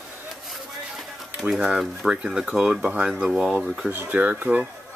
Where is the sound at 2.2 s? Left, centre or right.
Centre.